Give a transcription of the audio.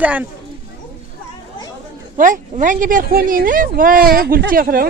Voy, menga ber qo'lingni. Voy, Gulchehra.